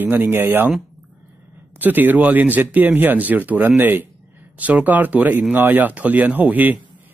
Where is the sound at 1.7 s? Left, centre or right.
Right.